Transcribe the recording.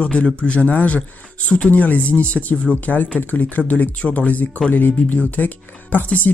Dès le plus jeune âge, soutenir les initiatives locales telles que les clubs de lecture dans les écoles et les bibliothèques, participer.